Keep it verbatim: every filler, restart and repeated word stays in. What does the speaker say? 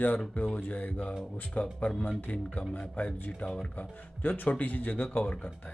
हज़ार रुपये हो जाएगा उसका per month income है five G tower का, जो छोटी सी जगह कवर करता है।